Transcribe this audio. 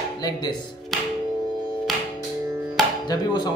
Like this. जब भी वो साउंड।